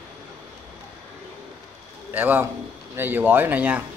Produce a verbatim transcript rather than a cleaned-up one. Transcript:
Đẹp không? Đây vừa bỏi này nha.